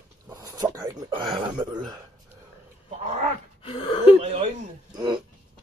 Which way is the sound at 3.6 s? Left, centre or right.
Left.